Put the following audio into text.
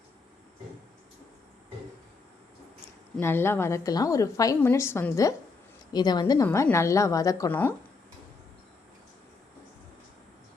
நல்லா வதக்கலாம். ஒரு 5 மினிட்ஸ் வந்து இதை வந்து நம்ம நல்லா வதக்கணும்.